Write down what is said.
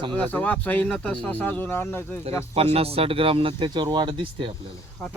असं वापसा येईन तसं अजून अन्न तरी 50-60 ग्राम ना त्याच्यावर वाढ दिसते आपल्याला. आता.